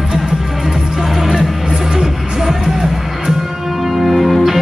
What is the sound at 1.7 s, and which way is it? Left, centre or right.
Music, centre.